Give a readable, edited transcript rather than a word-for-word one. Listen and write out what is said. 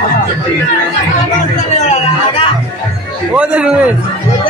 ও।